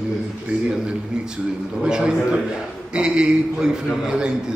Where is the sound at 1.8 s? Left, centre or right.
Centre.